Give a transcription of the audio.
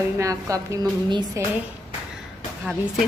अभी मैं आपको अपनी मम्मी से, भाभी से।